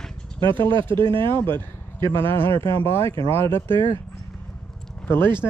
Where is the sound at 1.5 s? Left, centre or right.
Right.